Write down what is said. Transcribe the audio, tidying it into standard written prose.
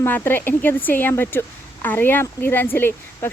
മാത്രമേ എനിക്കത് ചെയ്യാൻ പറ്റൂ. അറിയാം ഗീതാഞ്ജലി.